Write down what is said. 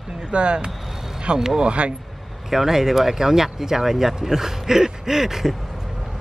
Người ta hỏng có bỏ hành. Kéo này thì gọi là kéo nhặt chứ chả phải nhật nữa.